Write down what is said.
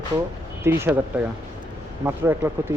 1,30,000 টাকা, মাত্র 1,30।